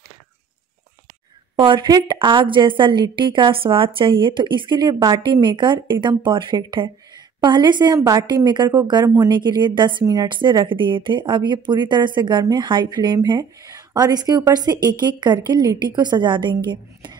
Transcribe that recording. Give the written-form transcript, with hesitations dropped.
Perfect आग जैसा लिट्टी का स्वाद चाहिए तो इसके लिए बाटी मेकर एकदम परफेक्ट है। पहले से हम बाटी मेकर को गर्म होने के लिए 10 मिनट से रख दिए थे। अब ये पूरी तरह से गर्म है, हाई फ्लेम है और इसके ऊपर से एक एक करके लिट्टी को सजा देंगे।